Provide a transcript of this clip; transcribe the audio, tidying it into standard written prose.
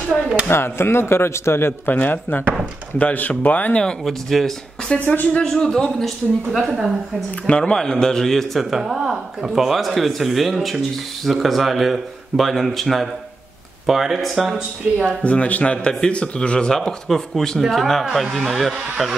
Туалет. А, ну, короче, туалет понятно. Дальше баня вот здесь. Кстати, очень даже удобно, что никуда тогда надо ходить. Да? Нормально даже есть это. Да, ополаскиватель, веничек заказали. Баня начинает париться. Очень приятно. Начинает топиться, тут уже запах такой вкусненький. Да. На, пойди наверх, покажу.